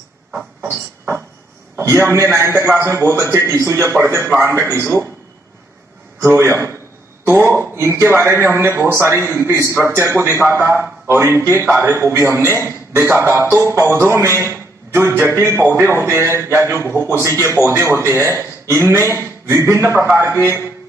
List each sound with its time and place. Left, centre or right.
0.3 s a sound: centre
1.8 s a man's voice: right
6.2 s a man's voice: right